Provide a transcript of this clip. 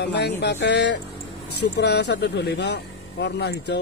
Meng pakai Supra 125 warna hijau.